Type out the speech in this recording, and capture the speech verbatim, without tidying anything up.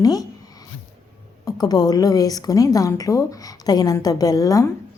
ఒక బౌల్లో వేసుకొని దాంట్లో తగినంత బెల్లం.